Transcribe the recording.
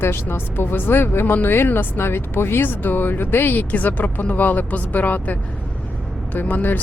Теж нас повезли. Еммануель нас навіть повіз до людей, які запропонували позбирати. То Еммануель.